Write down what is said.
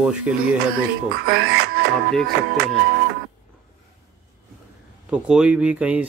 Wash के लिए है दोस्तों, आप देख सकते हैं। तो कोई भी कहीं।